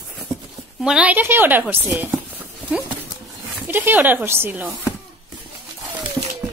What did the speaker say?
মনা, এটা কে অর্ডার করছে? এটা কে অর্ডার করছিল?